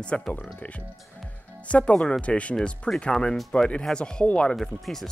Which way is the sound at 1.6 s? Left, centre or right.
Left.